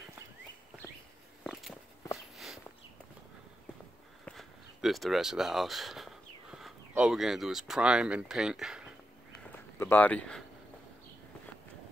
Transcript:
This is the rest of the house. All we're gonna do is prime and paint the body.